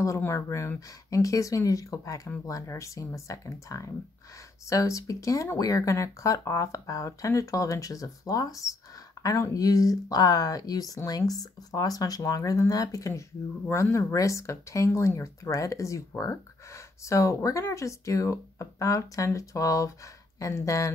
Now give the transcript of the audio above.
A little more room in case we need to go back and blend our seam a second time. So to begin, we are going to cut off about 10 to 12 inches of floss. I don't use Lynx floss much longer than that because you run the risk of tangling your thread as you work. So we're going to just do about 10 to 12 and then